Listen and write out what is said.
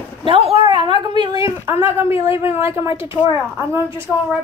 Don't worry, I'm not gonna be leaving like in my tutorial. I'm just going right.